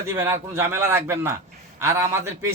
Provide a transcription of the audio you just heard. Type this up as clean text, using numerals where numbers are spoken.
দিবেন, আর কোনো ঝামেলা রাখবেন না। আর আমাদের পেজ।